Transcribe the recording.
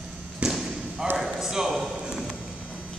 All right, so.